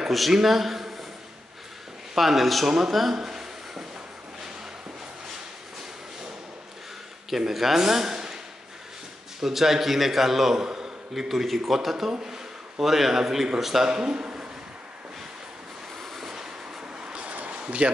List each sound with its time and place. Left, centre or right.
0.3 s a man's voice: centre
2.1 s a man's voice: centre
2.9 s a man's voice: centre
3.2 s a sound: centre
7.2 s a man's voice: centre
9.4 s a man's voice: centre
11.2 s a man's voice: centre
12.2 s a man's voice: centre
13.8 s speech: right
14.2 s a sound: right
17.0 s vehicle: right
17.5 s a sound: right